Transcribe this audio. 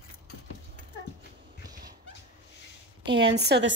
And so the